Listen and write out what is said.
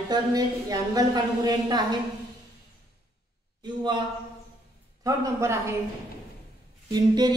Alternate angle congruent आहे किंवा third number आहे इंटेरियर.